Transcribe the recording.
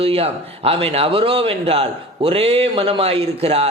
ஆமென். அவரோவென்றால் ஒரே மனமாயிருக்கிறார்.